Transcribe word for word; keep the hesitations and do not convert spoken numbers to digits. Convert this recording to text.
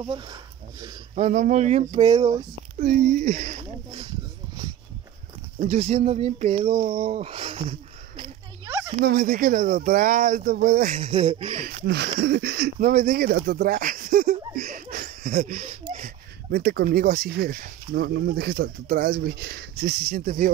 Andamos bien pedos. Yo sí ando bien pedo. No me dejen hasta atrás, no puede. No, no me dejen hasta atrás. Vente conmigo así, Fer. No, no me dejes hasta atrás, güey. Sí se siente feo.